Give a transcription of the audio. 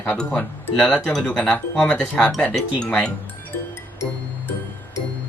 ครับทุกคน แล้วเราจะมาดูกันนะ ว่ามันจะชาร์จแบตได้จริงไหม